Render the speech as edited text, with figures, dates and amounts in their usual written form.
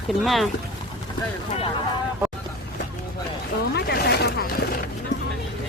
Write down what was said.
ขึ้นมา โอ้มาจากไสก็ค่ะ